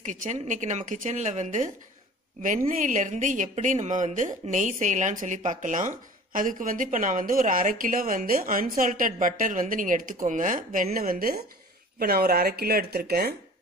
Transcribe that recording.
Kitchen. இன்னைக்கு நம்ம கிச்சனில் வந்து வெண்ணெயிலிருந்து எப்படி நம்ம வந்து நெய் செய்யலாம்னு சொல்லி பார்க்கலாம். அதுக்கு வந்து இப்போ நான் வந்து ஒரு அரை கிலோ வந்து அன்சால்டட் பட்டர் வந்து நீங்கள் எடுத்துக்கோங்க. வெண்ணெய் வந்து இப்போ நான் ஒரு அரை கிலோ எடுத்திருக்கேன்.